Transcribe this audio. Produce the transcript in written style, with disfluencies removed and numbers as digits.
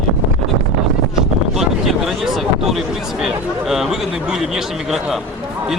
Это государство существует только в тех границах, которые, в принципе, выгодны были внешним игрокам. И